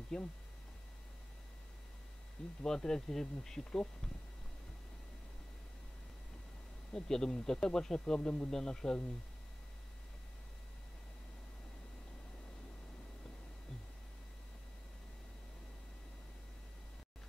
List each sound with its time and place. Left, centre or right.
0.1 s speech: centre
2.6 s speech: centre
6.9 s speech: centre